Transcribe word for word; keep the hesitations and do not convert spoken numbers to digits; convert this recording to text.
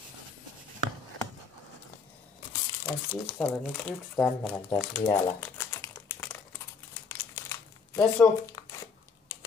On kissalle nyt yksi tämmönen tässä vielä. Messu!